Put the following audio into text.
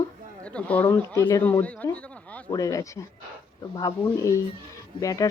গরম তেলের মধ্যে পড়ে গেছে। তো ভাবুন এই ব্যাটার।